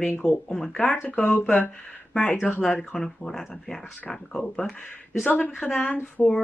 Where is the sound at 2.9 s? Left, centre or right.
Centre.